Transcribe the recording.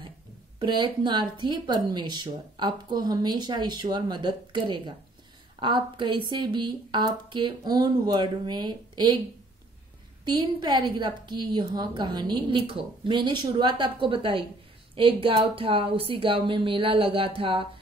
प्रयत्नार्थी परमेश्वर, आपको हमेशा ईश्वर मदद करेगा। आप कैसे भी आपके ओन वर्ड में एक 3 पैराग्राफ की यह कहानी लिखो। मैंने शुरुआत आपको बताई, एक गांव था, उसी गांव में मेला लगा था।